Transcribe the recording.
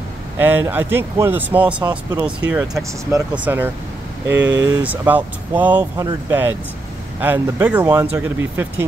And I think one of the smallest hospitals here at Texas Medical Center is about 1,200 beds. And the bigger ones are going to be 15.